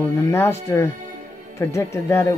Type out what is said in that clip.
The master predicted that it